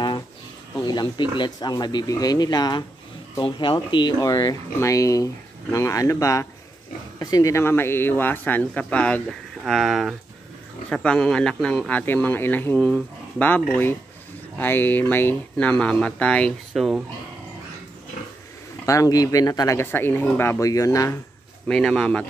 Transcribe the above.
Kung ilang piglets ang mabibigay nila, kung healthy or may mga ano ba. Kasi hindi naman maiiwasan kapag sa panganganak ng ating mga inahing baboy ay may namamatay. So parang given na talaga sa inahing baboy yun na may namamatay.